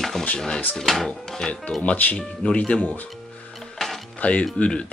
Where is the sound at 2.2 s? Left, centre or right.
Centre.